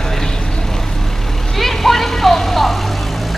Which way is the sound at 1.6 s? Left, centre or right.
Centre.